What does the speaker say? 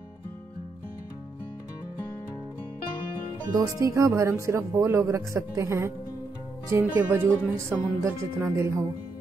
दोस्ती का भरम सिर्फ वो लोग रख सकते हैं जिनके वजूद में समुंदर जितना दिल हो।